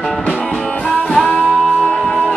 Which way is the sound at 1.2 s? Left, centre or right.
Left.